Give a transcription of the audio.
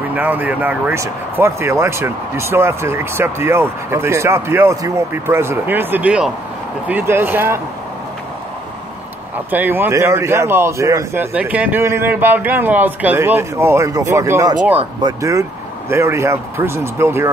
Now and the inauguration. Fuck the election. You still have to accept the oath. If they stop the oath, you won't be president. Here's the deal. If he does that, I'll tell you one thing. The gun laws here, they can't do anything about gun laws because it'll go fucking nuts. War. But dude, they already have prisons built here.